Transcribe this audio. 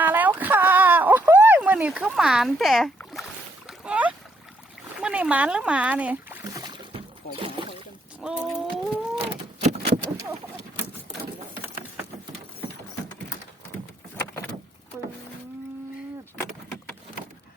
มาแล้วค่ะ โอ้ยมื้อนี้คือหมานแท้ ฮะ มื้อนี้หมานหรือหมาเนี่ย โอ้ย ปื๊ด